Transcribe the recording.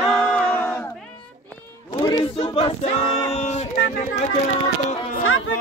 Uri superstar, ende vachaba.